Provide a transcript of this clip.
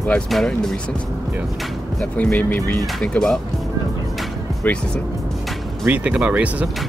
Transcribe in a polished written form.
Lives Matter in the recent. Yeah. Definitely made me rethink about racism. Rethink about racism?